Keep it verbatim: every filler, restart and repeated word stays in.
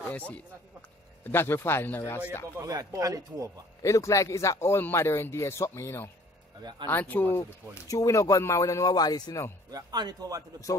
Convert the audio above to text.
You see it. That we find in the Rasta. We are hand it over. It looks like it's an old modern day something, you know. And true, true we no gunman, we don't know what this, you know. We are hand it over to the So.